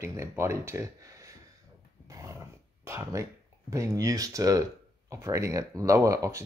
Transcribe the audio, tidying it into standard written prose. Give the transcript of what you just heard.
Their body to, pardon me, being used to operating at lower oxygen.